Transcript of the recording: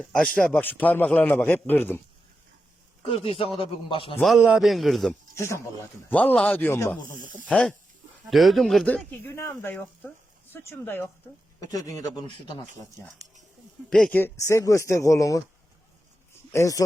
Aşağı bak, şu parmaklarına bak, hep kırdım. Kırdıysan o da bir gün başına. Vallahi ben kırdım. Sizden vallahi değil mi? Vallahi diyorum bak. Vurdun kırdın. He? Dövdüm kırdım. Ki günahım da yoktu. Suçum da yoktu. Öte dünyada bunu şuradan asılacağım. Peki sen göster kolunu. En son.